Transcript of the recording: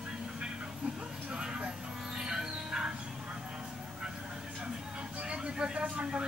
Iki dipotret.